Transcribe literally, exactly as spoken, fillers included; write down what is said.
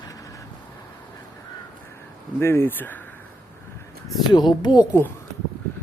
Дивіться. З цього боку.